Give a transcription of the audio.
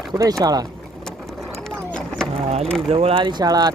कुठे आहे शाळा? हा, आली जवळ आली शाळा.